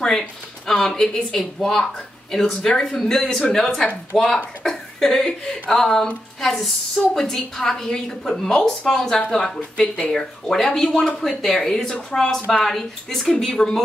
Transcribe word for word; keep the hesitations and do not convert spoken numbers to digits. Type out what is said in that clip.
Print. Um, it is a wok, and it looks very familiar to another type of wok. um, has a super deep pocket here. You can put most phones, I feel like, would fit there, or whatever you want to put there. It is a crossbody. This can be removed.